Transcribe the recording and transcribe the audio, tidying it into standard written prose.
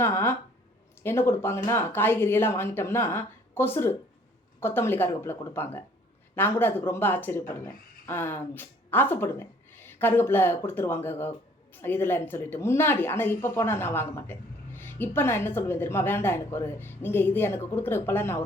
என்ன கொடுப்பாங்கன்னா, காய்கறியெல்லாம் வாங்கிட்டோம்னா கொசுறு கொத்தமல்லி கருவேப்பிலை கொடுப்பாங்க. நான் கூட அதுக்கு ரொம்ப ஆச்சரியப்படுவேன், ஆசைப்படுவேன். கருவேப்பிலை கொடுத்துருவாங்க இதுலன்னு சொல்லிட்டு முன்னாடி. ஆனால் இப்போ போனால் நான் வாங்க மாட்டேன். இப்போ நான் என்ன சொல்லுவேன் தெரியுமா? வேண்டாம் எனக்கு ஒரு, நீங்கள் இது எனக்கு கொடுக்குறப்பெல்லாம் நான்.